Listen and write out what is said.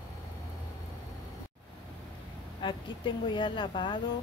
Aquí tengo ya lavado.